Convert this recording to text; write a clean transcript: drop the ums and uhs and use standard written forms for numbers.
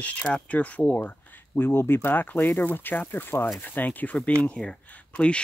Chapter 4. We will be back later with Chapter 5. Thank you for being here. Please.